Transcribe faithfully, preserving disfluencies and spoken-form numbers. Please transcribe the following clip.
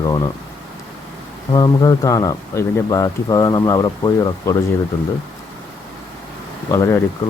Drone. അപ്പോൾ നമുക്കത് കാണാം. ഇതിന്റെ ബാക്കി ഭാഗം നമ്മൾ അവിടെ പോയി റെക്കോർഡ് ചെയ്തിട്ടുണ്ട്. വളരെ അടുക്കുള്ള.